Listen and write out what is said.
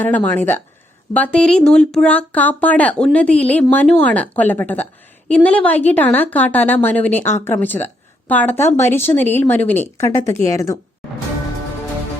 മരണമാണിത്. ബത്തേരി നൂൽപ്പുഴ കാപ്പാട് ഉന്നതിയിലെ മനു ആണ് കൊല്ലപ്പെട്ടത്. ഇന്നലെ വൈകിട്ടാണ് കാട്ടാന മനുവിനെ ആക്രമിച്ചത്. പാടത്ത് മരിച്ച നിലയിൽ മനുവിനെ കണ്ടെത്തുകയായിരുന്നു.